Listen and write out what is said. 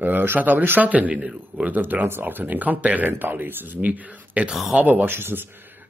շատ ավելի շատ են լինելու, որովհետև դրանց արդեն այնքան տեղ են տալիս, մի այդ խավը вообще sense։